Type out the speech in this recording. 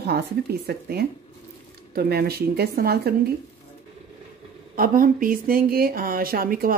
हाथ से भी पीस सकते हैं, तो मैं मशीन का इस्तेमाल करूँगी। अब हम पीस लेंगे शामी कबाब।